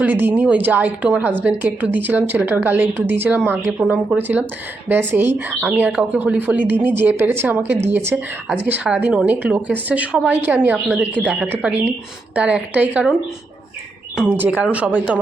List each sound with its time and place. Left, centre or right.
0.0 s a woman's voice: right
14.3 s speech: right